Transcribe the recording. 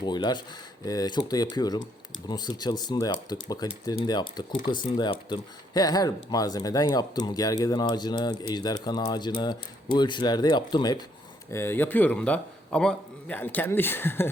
Boylar. Çok da yapıyorum. Bunun sırçalısını da yaptık, bakalitlerini de yaptık, kukasını da yaptım. Her malzemeden yaptım. Gergedan ağacını, ejderkan ağacını bu ölçülerde yaptım hep. Yapıyorum da ama yani kendi